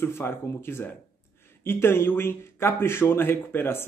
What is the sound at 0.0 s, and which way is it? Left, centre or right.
Speech, left.